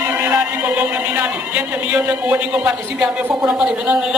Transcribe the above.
Mi naati ko gonga mi naati. Gente mi yewte ko woni ko parti. Siɓe am ɓe fof no pari ɓe nana.